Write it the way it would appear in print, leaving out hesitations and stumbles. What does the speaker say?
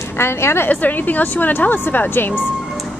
And Anna, is there anything else you want to tell us about James?